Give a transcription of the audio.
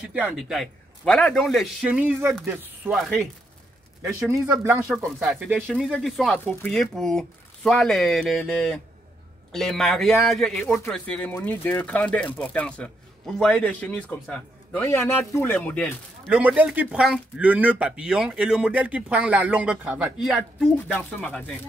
Acheter en détail. Voilà donc les chemises de soirée. Les chemises blanches comme ça. C'est des chemises qui sont appropriées pour soit les mariages et autres cérémonies de grande importance. Vous voyez des chemises comme ça. Donc il y en a tous les modèles. Le modèle qui prend le nœud papillon et le modèle qui prend la longue cravate. Il y a tout dans ce magasin.